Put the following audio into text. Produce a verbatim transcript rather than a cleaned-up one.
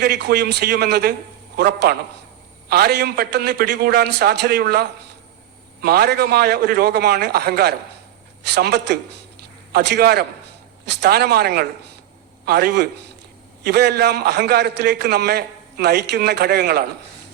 സ്വീകരിക്കുകയും ചെയ്യുമെന്നത് ഉറപ്പാണ്. ആരെയും പെട്ടെന്ന് പിടികൂടാൻ സാധ്യതയുള്ള മാരകമായ ഒരു രോഗമാണ് അഹങ്കാരം. സമ്പത്ത്, അധികാരം, സ്ഥാനമാനങ്ങൾ, അറിവ് ഇവയെല്ലാം അഹങ്കാരത്തിലേക്ക് നമ്മെ നയിക്കുന്ന ഘടകങ്ങളാണ്.